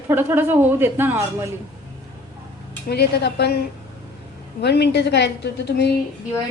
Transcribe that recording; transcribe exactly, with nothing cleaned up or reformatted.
थोडं थोडंसं होऊ देत ना नॉर्मली. म्हणजे त्यात आपण वन मिनिटाचं करायचं तर तुम्ही डिवाइड.